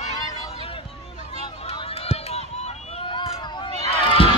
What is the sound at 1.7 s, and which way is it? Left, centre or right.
Run, left.